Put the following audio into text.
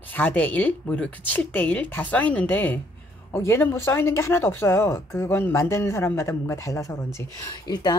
4대1 뭐 이렇게 7대1 다 써 있는데 얘는 뭐 써 있는 게 하나도 없어요. 그건 만드는 사람마다 뭔가 달라서 그런지. 일단.